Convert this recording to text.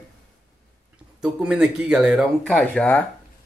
Tô comendo aqui, galera, um cajá.